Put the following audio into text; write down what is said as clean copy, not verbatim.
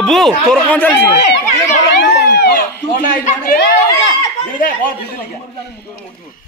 ତୋର କଣ ଚାଲିଛି?